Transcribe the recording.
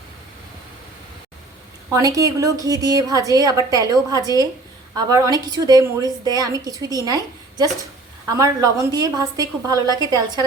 অনেকে এগুলো ঘি দিয়ে ভাজে, আবার তেলেও ভাজে, আবার অনেক কিছু দেয়, মরিচ দেয়। আমি কিছুই দিই নাই, জাস্ট আমার লবণ দিয়ে ভাজতে খুব ভালো লাগে, তেল ছাড়া।